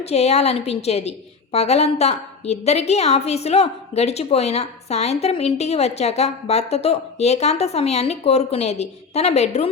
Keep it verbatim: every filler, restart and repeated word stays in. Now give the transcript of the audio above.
చేయాలనిపించేది. పగలంతా ఇద్దరికీ ఆఫీసులో గడిచిపోయినా సాయంత్రం ఇంటికి వచ్చాక భర్తతో ఏకాంత సమయాన్ని కోరుకునేది. తన బెడ్ రూమ్.